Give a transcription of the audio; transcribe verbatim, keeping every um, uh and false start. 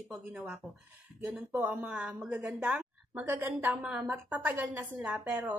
Po ginawa ko. Ganun po ang mga magagandang, magagandang mga matatagal na sila pero